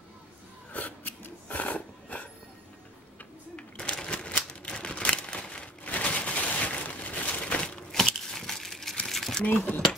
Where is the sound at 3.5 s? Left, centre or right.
Left.